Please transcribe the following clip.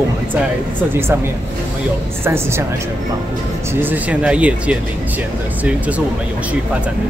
我们在设计上面，我们有30项安全防护，其实是现在业界领先的，所以这是我们永续发展的。